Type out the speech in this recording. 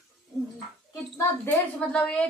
कितना देर से, मतलब एक।